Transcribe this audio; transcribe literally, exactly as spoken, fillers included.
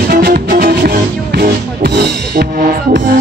(no speech)